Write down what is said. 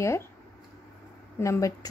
Here number